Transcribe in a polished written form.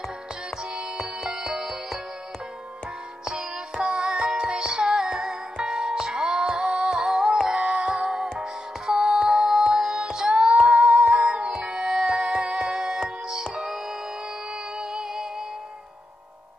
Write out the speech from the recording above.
之际，经幡退身，酬劳风筝缘起。